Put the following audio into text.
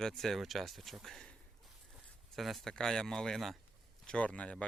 Цей участочок. Це у нас така малина чорна.